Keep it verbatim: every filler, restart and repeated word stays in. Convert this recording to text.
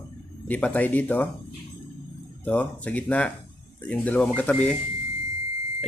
Lipat tayo dito. Ito, sa gitna, yung dalawa magkatabi.